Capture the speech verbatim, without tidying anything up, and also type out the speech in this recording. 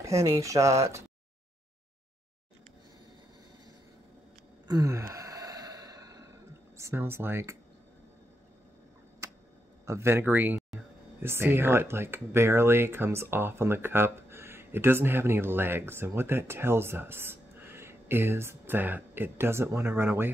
Penny shot. Mm. Smells like a vinegary. You see how it like barely comes off on the cup? It doesn't have any legs, and what that tells us is that it doesn't want to run away.